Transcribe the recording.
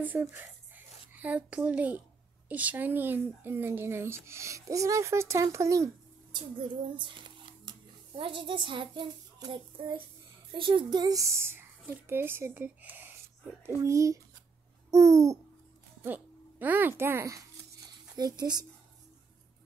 Ever have pulled a shiny and legendaries. This is my first time pulling two good ones. Imagine this happen. Like it shows this, like this, and this, we, ooh, wait, not like that, like this.